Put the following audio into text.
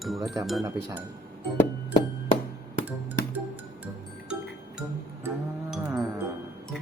ดูแล้วจำแล้วนำไปใช้